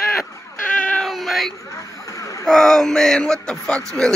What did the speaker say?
Oh man, what the fuck's really